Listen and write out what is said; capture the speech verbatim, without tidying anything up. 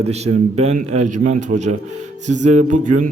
Kardeşlerim, ben Ercüment Hoca. Sizlere bugün